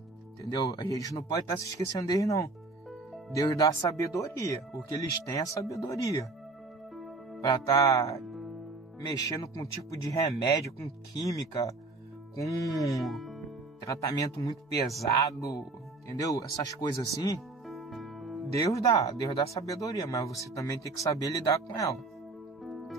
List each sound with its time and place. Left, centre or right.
0.4 s speech: left
4.8 s speech: left
7.6 s speech: left
9.1 s speech: left
11.1 s speech: left
13.0 s speech: centre
13.8 s speech: left
17.6 s music: centre
18.7 s speech: left
22.6 s music: centre